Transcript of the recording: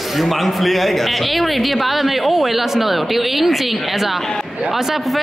Vi er jo mange flere, ikke altså? Ja, ikke, de har bare været med i OL og sådan noget jo. Det er jo ingenting, altså. Og så er.